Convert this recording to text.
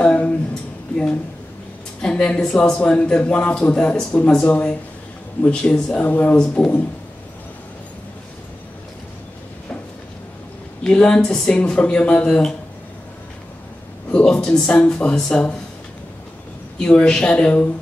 Yeah. And then this last one, the one after that, is called Mazoe, which is where I was born. You learned to sing from your mother, who often sang for herself. You were a shadow.